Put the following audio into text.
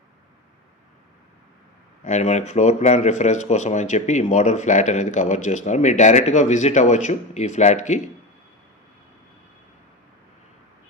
And మనకి floor plan reference కోసం అని చెప్పి ఈ మోడల్ ఫ్లాట్ అనేది కవర్ చేస్తున్నారు. మీరు డైరెక్ట్గా విజిట్ అవ్వచ్చు ఈ ఫ్లాట్కి.